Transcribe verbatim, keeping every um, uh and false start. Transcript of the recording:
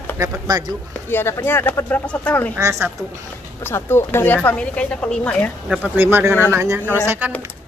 Dapat baju. Iya, dapatnya dapat berapa setel nih? Eh, satu. Satu. Dari Iya. Family kayaknya dapat lima ya. Dapat lima dengan Iya, anaknya. Kalau iya. saya kan.